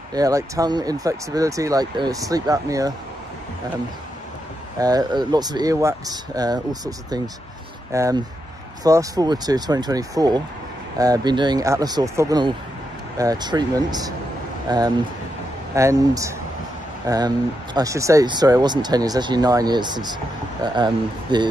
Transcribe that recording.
Yeah, like tongue inflexibility, like sleep apnea, lots of earwax, all sorts of things. Fast forward to 2024, been doing Atlas orthogonal treatments, and I should say, sorry, it wasn't 10 years, actually 9 years since the